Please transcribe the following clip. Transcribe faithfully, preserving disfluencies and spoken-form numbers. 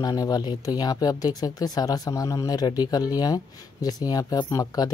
बनाने वाले हैं। तो यहाँ पे आप देख सकते हैं सारा सामान हमने रेडी कर लिया है। जैसे यहाँ पे आप मक्का।